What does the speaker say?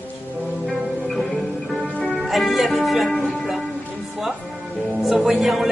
Ali avait vu un couple, une fois, s'envoyer en